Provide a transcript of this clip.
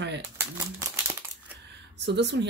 Alright. So this one here.